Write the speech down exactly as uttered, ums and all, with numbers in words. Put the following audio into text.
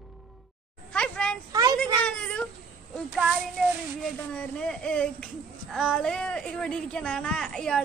Hi friends, ഇന്ന് ഞാനൊരു കാറിന്റെ റിവ്യൂ ആയിട്ടാണ് വരുന്നത്. ഏ, ആള് ഇവിടെ ഇരിക്കണാണ് ഇയാള്.